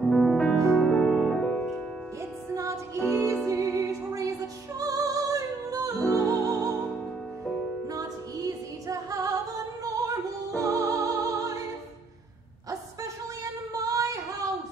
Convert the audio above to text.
It's not easy to raise a child alone. Not easy to have a normal life, especially in my house.